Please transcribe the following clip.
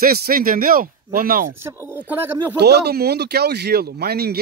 Você entendeu? Ou não? O colega meu falou, todo mundo quer o gelo, mas ninguém.